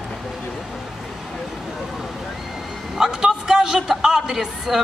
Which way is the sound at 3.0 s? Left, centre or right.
Centre.